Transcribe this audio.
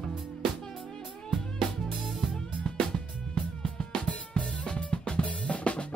(no speech)